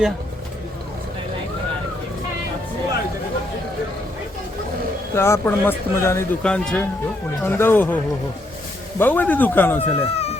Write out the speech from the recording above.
તો આ પણ મસ્ત મજાની દુકાન છે અંદર. ઓહો હો હો, બહુ બધી દુકાનો છે લે.